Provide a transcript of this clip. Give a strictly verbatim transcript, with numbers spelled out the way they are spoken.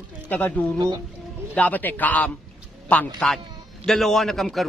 Taga-duro, dapat ay kaam, pangtad. Dalawa na kam.